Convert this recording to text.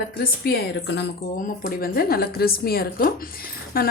கிறிஸ்பியாக இருக்கும். நமக்கு ஓமப்பொடி வந்து நல்லா கிறிஸ்பியாக இருக்கும்.